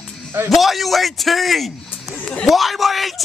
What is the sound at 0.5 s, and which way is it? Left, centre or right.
A man's voice, centre.